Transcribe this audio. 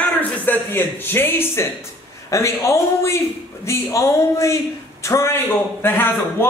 Matters is that the adjacent and the only triangle that has a